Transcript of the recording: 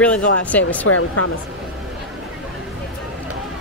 Really the last day, we swear, we promise.